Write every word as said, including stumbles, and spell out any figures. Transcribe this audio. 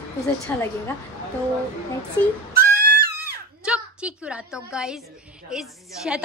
उसे अच्छा लगेगा। तो let's see. चुप, ठीक क्यों रहा। तो गाइस इस शैतान।